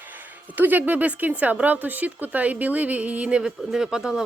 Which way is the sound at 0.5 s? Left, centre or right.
Right.